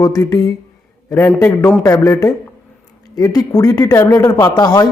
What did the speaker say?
প্রতিটি র্যানটেক ডোম ট্যাবলেটে। এটি 20টি ট্যাবলেটের পাতা হয়।